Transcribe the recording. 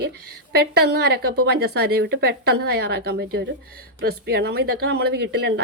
പെട്ടെന്ന് അരക്കപ്പ് പഞ്ചസാര ഇട്ട് പെട്ടെന്ന് തയ്യാറാക്കാൻ പറ്റിയൊരു റെസിപ്പിയാണ്. ഇതൊക്കെ നമ്മൾ വീട്ടിലുണ്ടാക്കി.